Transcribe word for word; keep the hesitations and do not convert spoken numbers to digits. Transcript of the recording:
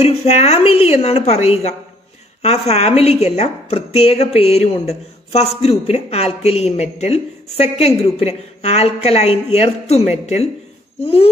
ഒരു ഫാമിലി എന്നാണ് പറയുക. ആ ഫാമിലിക്കെല്ലാം പ്രത്യേക പേരുമുണ്ട്. ഫസ്റ്റ് ഗ്രൂപ്പിന് alkali metal, second ഗ്രൂപ്പിന് alkaline earth metal.